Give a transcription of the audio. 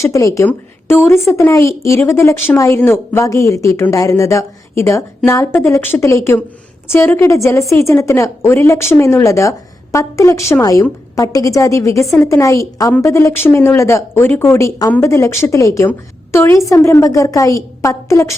ലക്ഷത്തിലേക്കും ടൂറിസത്തിനായി 20 ലക്ഷമായിരുന്നു വകയിരുത്തിയിട്ടുണ്ടായിരുന്നത്. ഇത് 40 ലക്ഷത്തിലേക്കും ചെറുകിട ജലസേചനത്തിന് 1 ലക്ഷം എന്നുള്ളത് 10 ലക്ഷമായും പട്ടികജാതി വികസനത്തിനായി 50 ലക്ഷം എന്നുള്ളത് 1 കോടി 50 ലക്ഷത്തിലേക്കും തൊഴിൽ സംരംഭകർക്കായി 10 ലക്ഷം.